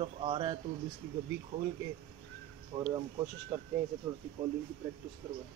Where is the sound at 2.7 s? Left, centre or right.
Right.